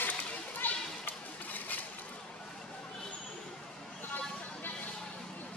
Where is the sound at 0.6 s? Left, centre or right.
Left.